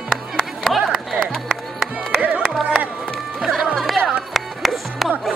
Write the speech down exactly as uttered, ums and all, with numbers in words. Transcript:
Vaadake, teie sugulane, kuidas nemad veavad, uskumatu.